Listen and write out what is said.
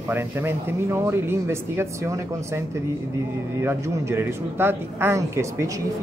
Apparentemente minori, l'investigazione consente di raggiungere risultati anche specifici.